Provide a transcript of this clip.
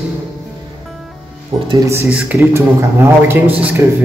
Por terem se inscrito no canal. E quem não se inscreveu,